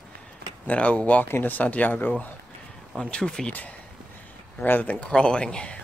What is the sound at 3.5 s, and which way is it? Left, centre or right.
Speech, left.